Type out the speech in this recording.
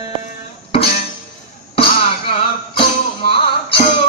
പകർത്തു മാർപ്പു.